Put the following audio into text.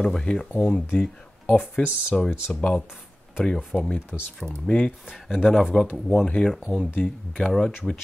Over here on the office, so it's about 3 or 4 meters from me. And then I've got one here on the garage, which